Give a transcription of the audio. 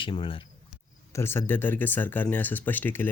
मिळणार. तर सध्या तरी सरकारने असं स्पष्ट केलं.